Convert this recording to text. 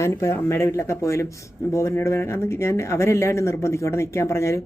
ഞാനിപ്പോൾ അമ്മയുടെ വീട്ടിലൊക്കെ പോയാലും ബോബനോട് അന്ന് ഞാൻ അവരെല്ലാവരും നിർബന്ധിക്കും അവിടെ നിൽക്കാൻ പറഞ്ഞാൽ.